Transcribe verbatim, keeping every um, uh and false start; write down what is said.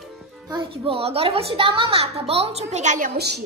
Ai, que bom. Agora eu vou te dar uma mamar, tá bom? Deixa eu pegar ali a mochila.